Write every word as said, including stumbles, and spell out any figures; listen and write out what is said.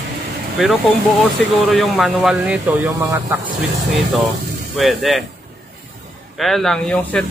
Pero kung buo siguro yung manual nito, yung mga tack switch nito, pwede. Kaya lang, yung set.